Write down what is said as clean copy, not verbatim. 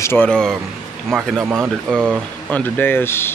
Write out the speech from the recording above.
Start mocking up my under dash.